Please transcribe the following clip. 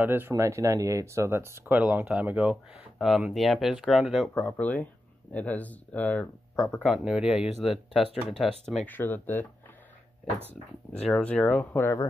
It is from 1998, so that's quite a long time ago. The amp is grounded out properly. It has proper continuity. I use the tester to test to make sure that it's 0, 0, whatever.